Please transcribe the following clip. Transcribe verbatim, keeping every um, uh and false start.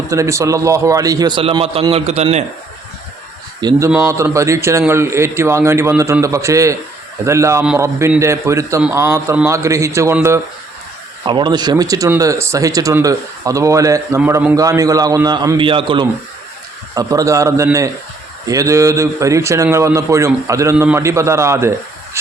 നബി സല്ലല്ലാഹു അലൈഹി വസല്ലമ തങ്ങൾക്ക് തന്നെ എന്തുമാത്രം പരീക്ഷണങ്ങൾ ഏറ്റുവാങ്ങേണ്ടി വന്നിട്ടുണ്ട്. പക്ഷേ ഇതെല്ലാം റബ്ബിന്റെ പൊരുത്തം മാത്രം ആഗ്രഹിച്ചുകൊണ്ട് അവിടുന്ന് ക്ഷമിച്ചിട്ടുണ്ട്, സഹിച്ചിട്ടുണ്ട്. അതുപോലെ നമ്മുടെ മുൻഗാമികളാകുന്ന അമ്പിയാക്കളും അപ്രകാരം തന്നെ ഏതേത് പരീക്ഷണങ്ങൾ വന്നപ്പോഴും അതിലൊന്നും അടിപതറാതെ.